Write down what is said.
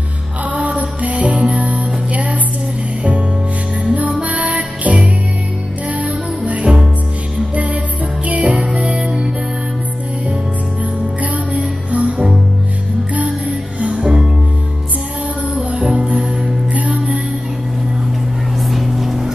All the pain of yesterday. I know my kingdom awaits, and they've forgiven my mistakes. I'm coming home, I'm coming home. Tell the world I'm coming.